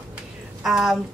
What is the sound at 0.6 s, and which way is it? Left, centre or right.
Speech, centre.